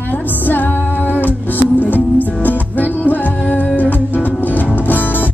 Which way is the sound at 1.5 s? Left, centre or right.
Left.